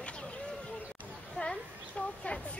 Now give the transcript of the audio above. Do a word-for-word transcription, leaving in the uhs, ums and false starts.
Ten, sto odsetek.